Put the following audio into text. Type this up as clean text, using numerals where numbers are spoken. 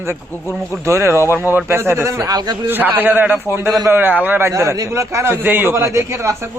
কুকুর মুকুর ধরে রবার মবার পেঁচায় দিচ্ছে, সাথে সাথে একটা ফোন দেবেন বা আলাদা বাইন্ধে রাখবেন, রেগুলার খায় না, যেই হোক না কেন। দেখে রাস্তা।